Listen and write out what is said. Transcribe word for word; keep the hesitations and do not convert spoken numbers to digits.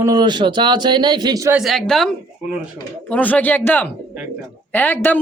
পনেরোশো চাওয়া চাই নাই, ফিক্সড প্রাইস একদম পনেরোশো। পনেরোশো কি একদম? একদম। একদম।